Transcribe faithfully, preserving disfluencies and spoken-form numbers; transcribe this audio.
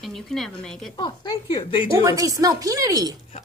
And you can have a maggot. Oh, thank you. They do. Oh, but they smell peanutty.